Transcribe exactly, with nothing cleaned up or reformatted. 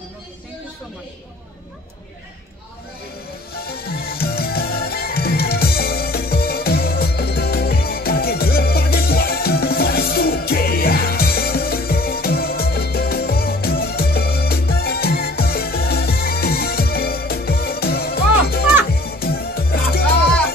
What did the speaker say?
Okay, thank you so much.